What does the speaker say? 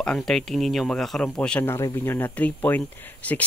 Ang 30 ninyo, magkakaroon po siya ng revenue na 3.6.